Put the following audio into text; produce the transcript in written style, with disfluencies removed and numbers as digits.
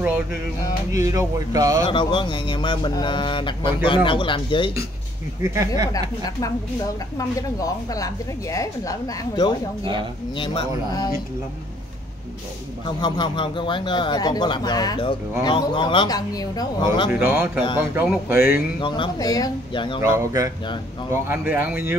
Rồi thì gì đâu phải sợ. Đâu có ngày mai mình đặt mâm đâu có làm chi. Nếu mà đặt mâm cũng được, đặt mâm cho nó gọn, ta làm cho nó dễ, mình lại mình ăn mình Chú, dọn dẹp. Ngày mai là ít lắm. Không, cái quán đó con có làm rồi, được, ngon lắm. Cần nhiều đâu. Ngon lắm. Thì đó, con cháu nó phiền. Ngon lắm. Dạ ngon lắm. Rồi ok. Dạ, ngon. Còn anh thì ăn bao nhiêu?